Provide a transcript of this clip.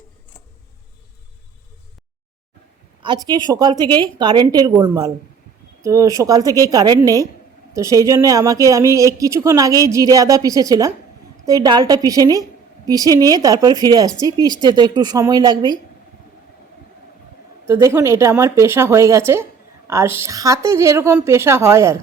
আজকে সকাল থেকেই কারেন্টের গোলমাল, তো সকাল থেকেই কারেন্ট নেই, তো সেই জন্যে আমি এই কিছুক্ষণ আগেই জিরে আদা পিষেছিলাম, তো এই ডালটা পিষে নিই, পিষে নিয়ে তারপর ফিরে আসছি। পিষতে তো একটু সময় লাগবেই। তো দেখুন এটা আমার পেশা হয়ে গেছে, আর হাতে যেরকম পেশা হয় আর।